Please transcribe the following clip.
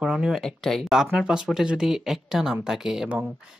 করণীয় একটাই, আপনার পাসপোর্টে যদি একটা নাম থাকে এবং